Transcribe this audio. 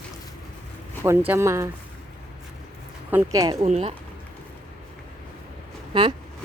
ฝนจะมา คนแก่อุ่นละ ฮะ